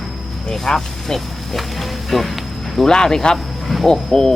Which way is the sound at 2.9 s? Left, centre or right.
Centre.